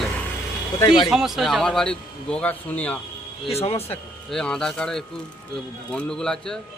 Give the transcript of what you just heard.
কোথায় বাড়ি? সমস্যা হয়েছে? আমার বাড়ি গোঘাট শুনিয়া। কি সমস্যা কি? এই আধার কার্ডে একটু গন্ডগোল আছে।